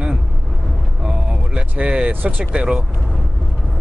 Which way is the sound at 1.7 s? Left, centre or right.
Right.